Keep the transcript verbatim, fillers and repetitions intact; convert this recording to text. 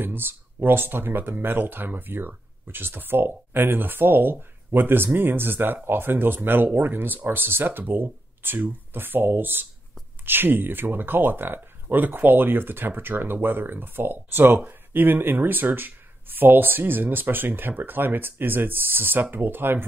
We're also talking about the metal time of year, which is the fall. And in the fall, what this means is that often those metal organs are susceptible to the fall's qi, if you want to call it that, or the quality of the temperature and the weather in the fall. So even in research, fall season, especially in temperate climates, is a susceptible time for